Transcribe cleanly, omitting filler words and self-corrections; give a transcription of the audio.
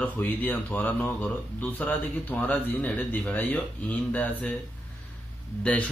Hoiyí de yián tuáñra no goró. Dusára deki tuáñra ziín eçé di feçáiyo, iín de asé dec.